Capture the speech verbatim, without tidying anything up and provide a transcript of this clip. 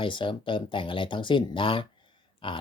ไม่เสริมเติมแต่งอะไรทั้งสิ้นนะ